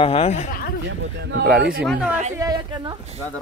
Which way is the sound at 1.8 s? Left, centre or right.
Centre.